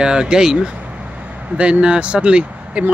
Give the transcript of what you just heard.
game, then suddenly it might